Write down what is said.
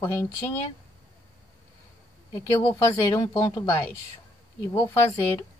Correntinha. Aqui eu vou fazer um ponto baixo e vou fazer